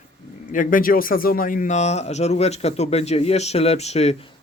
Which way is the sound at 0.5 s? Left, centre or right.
Left.